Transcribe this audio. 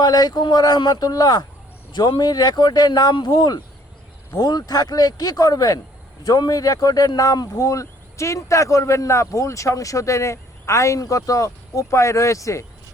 আলাইকুম রহমতুল্লাহ। জমির রেকর্ডে নাম ভুল থাকলে কি করবেন? জমি রেকর্ডের নাম ভুল, চিন্তা করবেন না, ভুল সংশোধনে আইনগত উপায় রয়েছে।